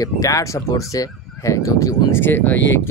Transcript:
प्यार सपोर्ट से है, क्योंकि उनके ये।